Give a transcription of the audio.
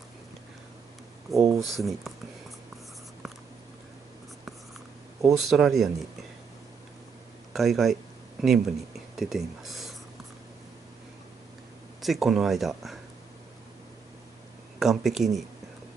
大隅。オーストラリアに海外任務に出ています。ついこの間、岸壁に。